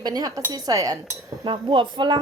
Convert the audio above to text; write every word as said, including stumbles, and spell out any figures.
บัดนี้เราก็สิใส่อันหมากบวบฝรั่ง.